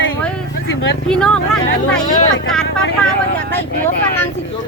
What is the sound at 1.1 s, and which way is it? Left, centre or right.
Speech, centre.